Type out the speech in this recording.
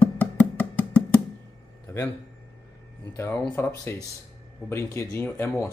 Tá vendo? Então, vou falar pra vocês, o brinquedinho é monstro.